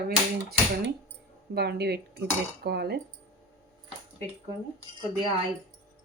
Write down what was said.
వెలిగించుకొని బాండి పెట్టుకోవాలి. పెట్టుకొని కొద్దిగా ఆయిల్.